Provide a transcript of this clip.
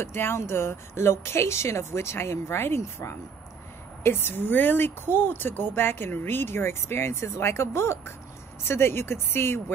Down the location of which I am writing from. It's really cool to go back and read your experiences like a book so that you could see where.